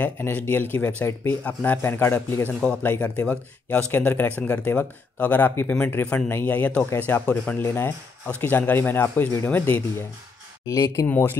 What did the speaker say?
NSDL की website पे अपना pan card application को अप्लाई करते वक्त या उसके अंदर करेक्शन करते वक्त। तो अगर आपकी पेमेंट रिफंड नहीं आई है तो कैसे आपको रिफंड लेना है उसकी जानकारी मैंने आपको इस वीडियो में दे दी है। लेकिन मोस्टली।